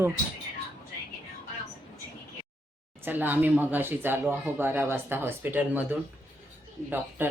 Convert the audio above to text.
चला, आम्ही मगाशी चालू आहो 12 वाजता हॉस्पिटलमधून. डॉक्टर.